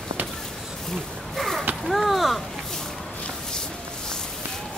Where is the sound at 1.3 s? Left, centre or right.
Centre.